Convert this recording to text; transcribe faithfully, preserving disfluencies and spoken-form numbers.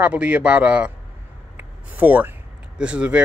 Probably about a four. This is a very